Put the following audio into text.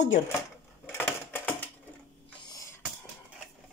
Gyud.